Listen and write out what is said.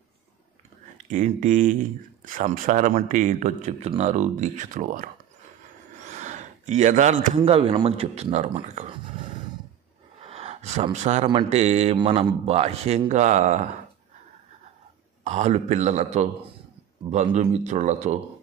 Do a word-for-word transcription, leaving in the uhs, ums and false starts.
ఏంటి సంసారం అంటే ఏంటో చెప్తున్నారు దీక్షితుల వారు. యథార్థంగా వినమని చెప్తున్నారు మనకు. సంసారం అంటే మనం బాహ్యంగా ఆలు పిల్లలతో, బంధుమిత్రులతో.